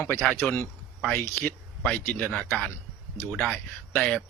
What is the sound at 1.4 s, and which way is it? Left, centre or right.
Speech, centre.